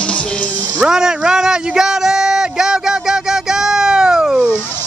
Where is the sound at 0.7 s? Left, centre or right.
Centre.